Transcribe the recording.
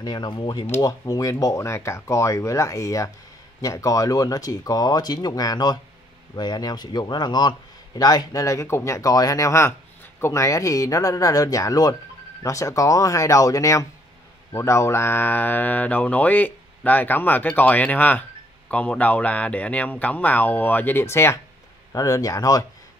Anh em nào mua thì mua, mua nguyên bộ này cả còi với lại nhại còi luôn, nó chỉ có 90.000 thôi. Về anh em sử dụng rất là ngon. Thì đây là cái cục nhại còi anh em ha. Cục này thì nó rất là đơn giản luôn. Nó sẽ có hai đầu cho anh em. Một đầu là đầu nối đây cắm vào cái còi anh em ha. Còn một đầu là để anh em cắm vào dây điện xe. Nó đơn giản thôi.